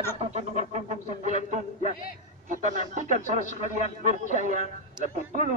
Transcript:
7 nomor punggung 9 ya. Kita nantikan saudara sekalian, Nurjaya lebih dulu.